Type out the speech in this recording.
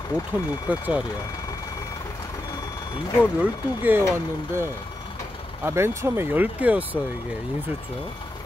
5톤 600짜리야. 이걸 12개 왔는데, 맨 처음에 10개였어요. 이게 인수증.